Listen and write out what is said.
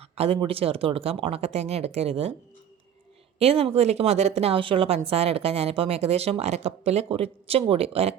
അതും കൂടി ചേർത്ത് കൊടുക്കാം. ഉണക്കത്തേങ്ങ എടുക്കരുത്. ഇനി നമുക്കിതിലേക്ക് മധുരത്തിന് ആവശ്യമുള്ള പഞ്ചസാര എടുക്കാം. ഞാനിപ്പം ഏകദേശം അരക്കപ്പിൽ കുറച്ചും കൂടി,